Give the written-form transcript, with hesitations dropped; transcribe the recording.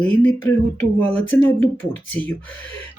Приготувала. Це на одну порцію.